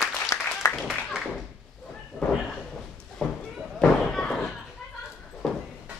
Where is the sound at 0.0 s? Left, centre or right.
Left.